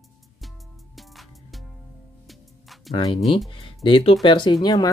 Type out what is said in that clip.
Nah, ini dia itu versinya